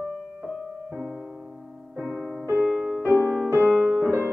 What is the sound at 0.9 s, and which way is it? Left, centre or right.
Music, centre.